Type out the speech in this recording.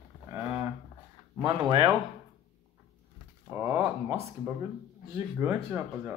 Ah, Manuel. Ó, nossa, que bagulho gigante, rapaziada.